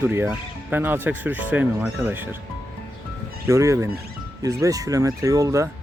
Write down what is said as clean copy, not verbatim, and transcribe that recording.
Dur ya. Ben alçak sürüşü sevmiyorum arkadaşlar. Yoruyor beni. 105 kilometre yolda.